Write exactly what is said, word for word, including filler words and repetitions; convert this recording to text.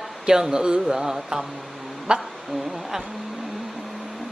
Cho ngữ tầm bất ăn.